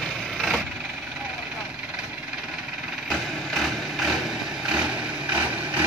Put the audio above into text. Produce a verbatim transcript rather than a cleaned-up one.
(no speech)